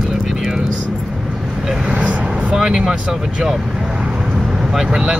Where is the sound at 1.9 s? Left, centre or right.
Right.